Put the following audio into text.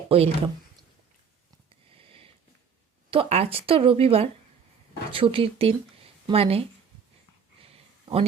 Welcome. তো আজ তো রবিবার, ছুটির দিন, মানে।